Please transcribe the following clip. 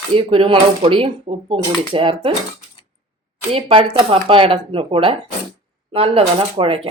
ഈ കുരുമുളക് പൊടിയും ഉപ്പും കൂടി ചേർത്ത് ഈ പഴുത്ത പപ്പായയുടെ കൂടെ നല്ലപോലെ കുഴയ്ക്കാം.